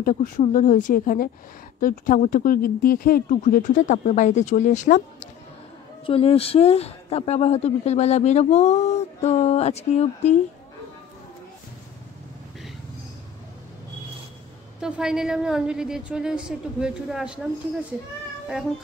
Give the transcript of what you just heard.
খুব সুন্দর হয়েছে এখানে। তো একটু ঠাকুর ঠাকুর দেখে একটু ঘুরে ঠুরে তারপরে বাড়িতে চলে আসলাম। চলে এসে তারপর আবার হয়তো বিকেলবেলা বেরোবো। তো আজকে অবধি। তো ফাইনালি আমি অঞ্জলি দিয়ে চলে এসেছি, একটু ঘুরে টুরে আসলাম, ঠিক আছে। আর এখন।